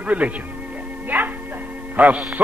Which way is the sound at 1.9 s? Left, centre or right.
Right.